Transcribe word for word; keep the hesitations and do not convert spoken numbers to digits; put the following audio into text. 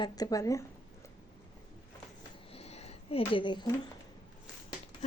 লাগতে পারে। এই যে দেখুন।